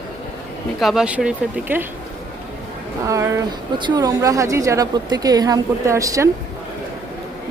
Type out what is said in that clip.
কাবা শরীফের দিকে। আর প্রচুর ওমরা হাজি যারা প্রত্যেকে এহরাম করতে আসছেন।